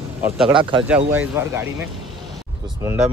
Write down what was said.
और तगड़ा खर्चा हुआ है इस बार गाड़ी में। कुसमुंडा।